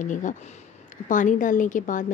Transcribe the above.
बनेगा। पानी डालने के बाद।